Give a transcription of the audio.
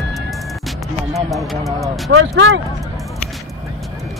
First group.